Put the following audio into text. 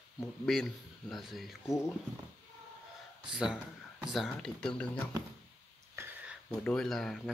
Một bên là giày cũ, giá thì tương đương nhau. Một đôi là.